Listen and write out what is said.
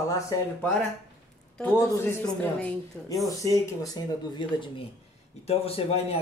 Lá serve para todos os instrumentos. Eu sei que você ainda duvida de mim. Então você vai me